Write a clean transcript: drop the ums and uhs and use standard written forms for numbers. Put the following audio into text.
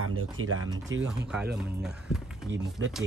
Làm được thì làm chứ không phải là mình vì mục đích gì.